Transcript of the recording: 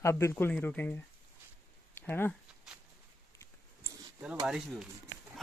अब बिल्कुल नहीं रुकेंगे, है ना। चलो बारिश भी हो रही है।